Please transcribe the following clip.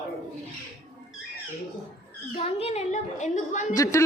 గంగిని ఎందుకు? జుట్టు.